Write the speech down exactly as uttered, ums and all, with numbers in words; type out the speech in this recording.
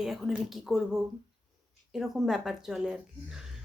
এখন আমি কি করব, এরকম ব্যাপার চলে আর কি।